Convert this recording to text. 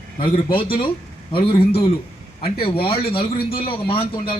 నలుగురు బౌద్ధులు, నలుగురు హిందువులు. అంటే వాళ్ళు నలుగురు హిందువుల్లో ఒక మహంతం ఉండాలి.